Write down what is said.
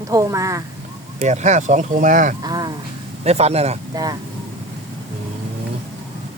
โทรมา 852โทรมา อ่า ในฝันน่ะนะ จ้า อืม